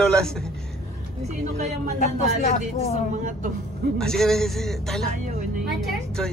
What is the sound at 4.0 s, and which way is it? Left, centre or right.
Speech, centre.